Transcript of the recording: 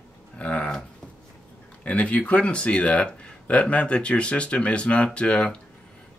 And if you couldn't see that, that meant that your system is not